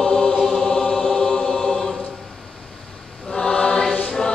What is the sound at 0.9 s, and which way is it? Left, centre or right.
Chant, centre.